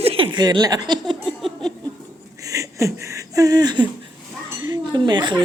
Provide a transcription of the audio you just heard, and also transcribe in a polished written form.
เขินแล้ว คุณแม่เขิน